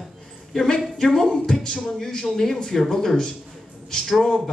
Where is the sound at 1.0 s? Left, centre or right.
Centre.